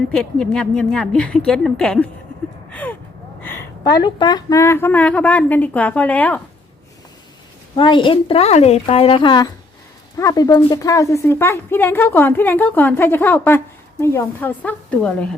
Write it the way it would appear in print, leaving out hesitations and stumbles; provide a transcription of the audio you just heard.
เผ็ดเงียบเงียบเงียบเงียบอยู่เก็ตน้ำแข็ง ไปลูกปะมาเข้ามาเข้าบ้านกันดีกว่าพอแล้ว ไป entrare ไปแล้วค่ะ พาไปเบิงจะเข้าซื้อๆไป พี่แดงเข้าก่อน พี่แดงเข้าก่อนใครจะเข้าไป ไม่ยอมเข้าสักตัวเลยค่ะ